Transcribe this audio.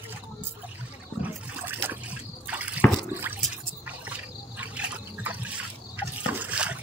(no speech)